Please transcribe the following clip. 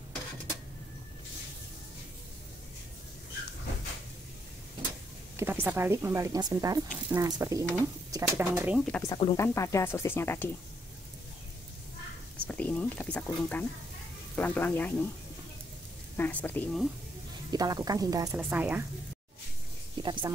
Kita bisa balik, membaliknya sebentar. Nah, seperti ini. Jika sudah mengering, kita bisa gulungkan pada sosisnya tadi. Seperti ini, kita bisa gulungkan pelan-pelan ya ini. Nah, seperti ini. Kita lakukan hingga selesai ya. Kita bisa